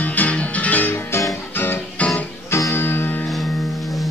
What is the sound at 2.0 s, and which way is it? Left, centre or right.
Music, left.